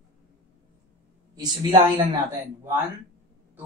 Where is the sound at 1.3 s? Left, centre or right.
Centre.